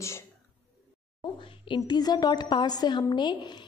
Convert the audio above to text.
Integer dot parse से हमने